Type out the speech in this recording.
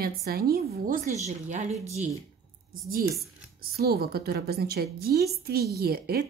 Они возле жилья людей. Здесь слово, которое обозначает действие, это.